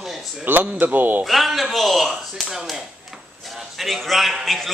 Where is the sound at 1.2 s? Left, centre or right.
Centre.